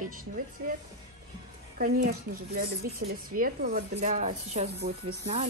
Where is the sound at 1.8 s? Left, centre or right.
Right.